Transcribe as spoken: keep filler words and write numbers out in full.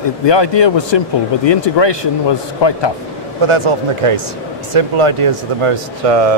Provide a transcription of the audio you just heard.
The idea was simple, but the integration was quite tough. But that's often the case. Simple ideas are the most uh,